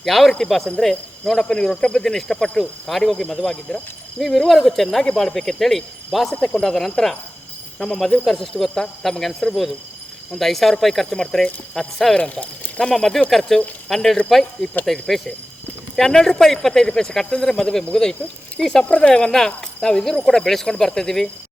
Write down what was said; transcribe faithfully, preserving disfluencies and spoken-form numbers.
ಯಾವ ರೀತಿ ಭಾಷೆ ಅಂದರೆ, ನೋಡಪ್ಪ, ನೀವು ರೊಟ್ಟಬ್ಬದಿನ ಇಷ್ಟಪಟ್ಟು ಕಾಡಿಗೆ ಹೋಗಿ ಮದುವಾಗಿದ್ದೀರ, ನೀವು ಇರುವವರೆಗೂ ಚೆನ್ನಾಗಿ ಬಾಳ್ಬೇಕಂತೇಳಿ ಭಾಷೆ ತಗೊಂಡಾದ ನಂತರ ನಮ್ಮ ಮದುವೆ ಖರ್ಚು ಎಷ್ಟು ಗೊತ್ತಾ? ತಮಗೆ ಅನ್ಸಿರ್ಬೋದು, ಒಂದು ಐದು ಸಾವಿರ ರೂಪಾಯಿ ಖರ್ಚು ಮಾಡ್ತಾರೆ, ಹತ್ತು ಸಾವಿರ ಅಂತ. ನಮ್ಮ ಮದುವೆ ಖರ್ಚು ಹನ್ನೆರಡು ರೂಪಾಯಿ ಇಪ್ಪತ್ತೈದು ಪೈಸೆ. ಈ ಹನ್ನೆರಡು ರೂಪಾಯಿ ಇಪ್ಪತ್ತೈದು ಪೈಸೆ ಖರ್ಚಂದರೆ ಮದುವೆ ಮುಗಿದೋಯ್ತು. ಈ ಸಂಪ್ರದಾಯವನ್ನು ನಾವು ಇದರೂ ಕೂಡ ಬೆಳೆಸ್ಕೊಂಡು ಬರ್ತಾಯಿದ್ದೀವಿ.